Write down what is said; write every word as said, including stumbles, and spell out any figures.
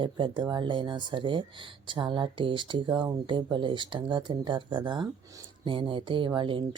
పెద్దవాళ్ళైనా సరే చాలా టేస్టీగా ఉంటే భలే ఇష్టంగా తింటారు కదా. నేనైతే ఇవాళ ఇంట్లో.